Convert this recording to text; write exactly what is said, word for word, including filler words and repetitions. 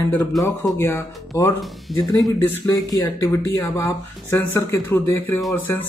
Block हो गया और जितनी भी डिस्प्ले की एक्टिविटी अब आप सेंसर के थ्रू देख रहे हो और सेंसर।